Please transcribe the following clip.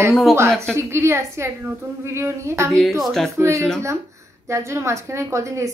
অন্যরকম একটা শিগগিরই আসছি একটা নতুন ভিডিও নিয়ে। আমি একটু অসুস্থ হয়ে গেছিলাম, যার জন্য মাঝখানে কদিন।